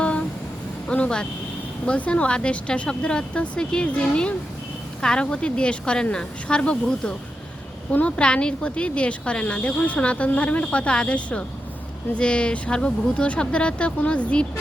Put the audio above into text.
অনুবাদ বলছেন, আদেষ্টা শব্দের অর্থ হচ্ছে কি, যিনি কারো প্রতি দ্বেষ করেন না, সর্বভূত, কোনো প্রাণীর প্রতি দ্বেষ করেন না। দেখুন সনাতন ধর্মের কত আদর্শ, যে সর্বভূত শব্দের অর্থ কোনো জীব।